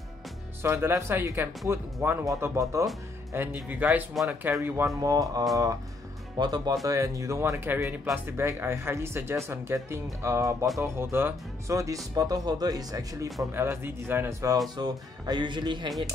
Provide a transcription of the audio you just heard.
So on the left side, you can put one water bottle, and if you guys want to carry one more water bottle and you don't want to carry any plastic bag, I highly suggest on getting a bottle holder. So this bottle holder is actually from LSDesign as well. So I usually hang it